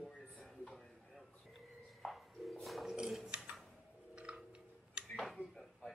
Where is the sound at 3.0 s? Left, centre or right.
Centre.